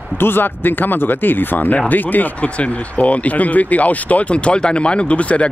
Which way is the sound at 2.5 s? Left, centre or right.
Left.